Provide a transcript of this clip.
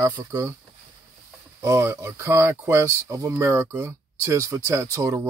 Africa, A Conquest of America, Tis for Tat Toda.